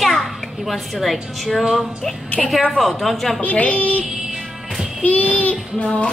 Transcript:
He wants to like chill. Be careful, don't jump, okay? Beep. Beep. No.